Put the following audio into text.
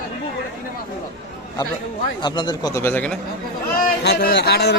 আপনাদের কত বেচা কেনা? 8,000।